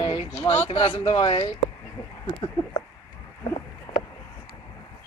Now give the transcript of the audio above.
Do mojej, tym razem do mojej.